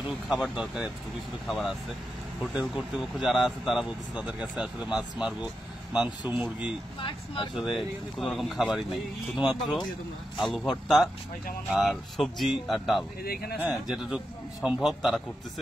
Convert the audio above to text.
খাবার দরকার এতটুকু শুধু খাবার আছে। হোটেল কর্তৃপক্ষ যারা আছে তারা বলতেছে তাদের কাছে আসলে মাছ মারবো, মাংস, মুরগি আসলে কোনো রকম খাবারই নেই, শুধুমাত্র আলু ভর্তা আর সবজি আর ডাল। হ্যাঁ, যেটুকু সম্ভব তারা করতেছে।